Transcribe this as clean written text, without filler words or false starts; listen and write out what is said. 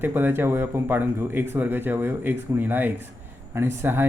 प्रत्येक पदाचे अवयव आपण पाडून घेऊ. एक्स वर्गाचे अवयव एक्स गुणिला एक्स आणि 6.